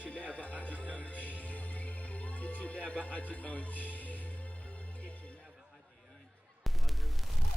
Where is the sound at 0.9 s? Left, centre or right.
Left.